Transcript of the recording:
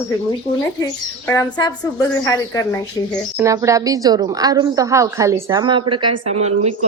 મૂક્યું નથી, પણ આમ સાફ સુફ બધું સારી કરી નાખી છે. અને આપણે આ બીજો રૂમ, આ રૂમ તો હાવ ખાલી છે, આમાં આપણે કાંઈ સામાન મૂક્યો.